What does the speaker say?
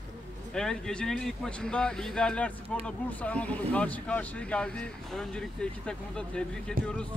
Evet, gecenin ilk maçında Liderler Spor'la Bursa Anadolu karşı karşıya geldi. Öncelikle iki takımı da tebrik ediyoruz.